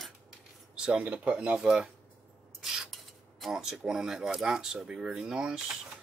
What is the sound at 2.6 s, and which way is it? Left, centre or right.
Rub, centre.